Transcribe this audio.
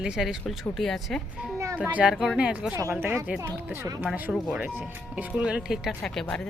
ইলিশার school ছুটি আছে, তো যার কারণে আজকে সকাল থেকে জেদ ধরতে শুরু করেছে। স্কুল গেলে ঠিকঠাক থাকে, বাড়িতে।